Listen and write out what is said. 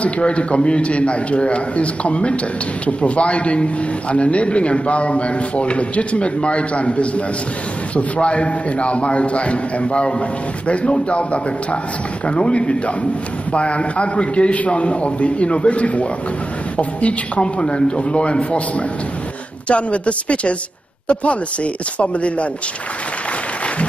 Security community in Nigeria is committed to providing an enabling environment for legitimate maritime business to thrive in our maritime environment. There is no doubt that the task can only be done by an aggregation of the innovative work of each component of law enforcement. Done with the speeches, the policy is formally launched.